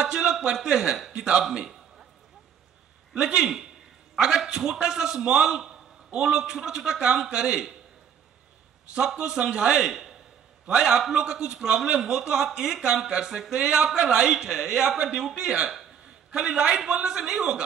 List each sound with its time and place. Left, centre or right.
0.0 s a man's voice: centre
1.4 s a sound: centre
3.2 s a man's voice: centre
8.9 s a man's voice: centre
15.7 s a sound: centre
16.3 s a man's voice: centre